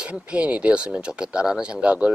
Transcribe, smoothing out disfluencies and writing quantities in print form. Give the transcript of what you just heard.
캠페인이 되었으면 좋겠다라는 생각을.